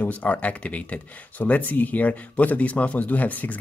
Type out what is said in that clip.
Are activated. So let's see here. Both of these smartphones do have 6